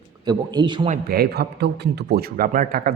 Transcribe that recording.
এবং এই সময় ব্যয়ভাবটাও কিন্তু প্রচুর। আপনার টাকা।